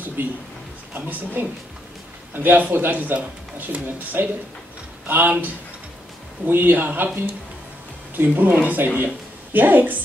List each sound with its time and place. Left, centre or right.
0.2 s speech: right
8.2 s speech: right